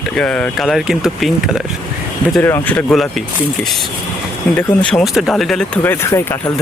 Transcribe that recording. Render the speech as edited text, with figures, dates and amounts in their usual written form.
Colour কিন্তু pink colour, ভেতরের অংশটা গোলাপি পিঙ্কিশ। দেখুন সমস্ত ডালে ডালে থোকায় থোকায় কাঁঠাল।